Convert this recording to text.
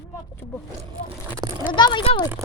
Dobra, dawaj, dawaj.